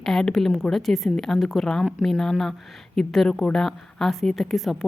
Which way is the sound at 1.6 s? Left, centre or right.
Centre.